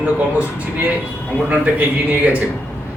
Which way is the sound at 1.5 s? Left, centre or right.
Right.